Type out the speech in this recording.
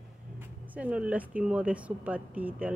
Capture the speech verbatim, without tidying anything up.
Se nos lastimó de su patita.